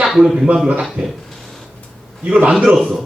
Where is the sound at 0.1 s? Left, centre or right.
Centre.